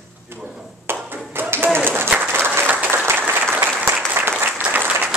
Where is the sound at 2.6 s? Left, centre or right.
Right.